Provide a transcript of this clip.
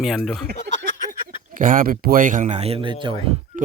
แม่นอยู่ ก็หาไปป่วยข้างหน้าเฮ็ดจั่งใดเจ้า